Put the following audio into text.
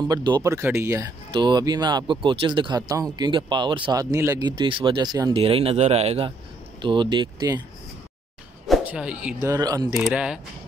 Number 2 पर खड़ी है। तो अभी मैं आपको कोचेस दिखाता हूँ, क्योंकि पावर साथ नहीं लगी तो इस वजह से अंधेरा ही नज़र आएगा। तो देखते हैं। अच्छा, इधर अंधेरा है।